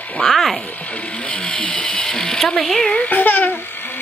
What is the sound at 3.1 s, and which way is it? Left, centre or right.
Babbling, left.